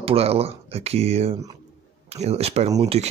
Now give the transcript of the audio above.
Por ela. Aqui eu espero muito que